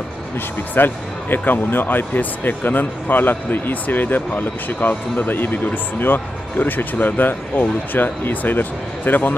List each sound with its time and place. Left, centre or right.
0.7 s speech: left